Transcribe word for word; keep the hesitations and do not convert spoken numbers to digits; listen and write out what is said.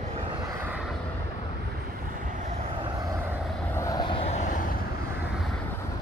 (no speech)